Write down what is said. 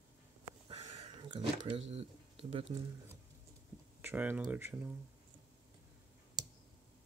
I'm gonna press the button, try another channel.